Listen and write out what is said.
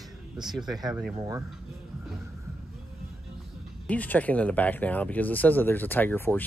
Let's see if they have any more. He's checking in the back now because it says that there's a Tiger Force